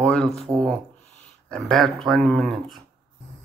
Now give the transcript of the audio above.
Boil for about 20 minutes.